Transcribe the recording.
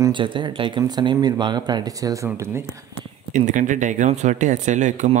నుంచి అయితే డయాగ్రామ్స్ అనేవి మీరు బాగా ప్రాక్టీస్ చేయాల్సి ఉంటుంది. ఎందుకంటే డయాగ్రామ్స్ బట్టి ఎస్ఐలో ఎక్కువ.